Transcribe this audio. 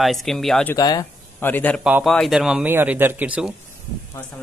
Ice cream भी आ चुका है। और इधर पापा, इधर मम्मी और इधर किरसू। मस्त।